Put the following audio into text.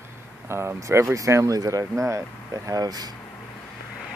For every family that I've met that have